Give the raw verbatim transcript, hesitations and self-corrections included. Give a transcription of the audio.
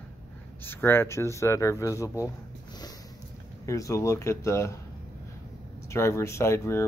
scratches that are visible. Here's a look at the driver's side rear.